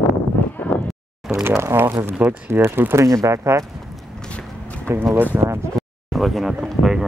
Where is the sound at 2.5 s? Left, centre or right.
Right.